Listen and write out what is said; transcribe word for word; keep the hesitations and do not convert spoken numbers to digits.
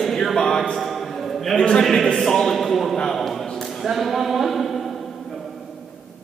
Gearbox. They tried to make a solid core paddle. Seven one one?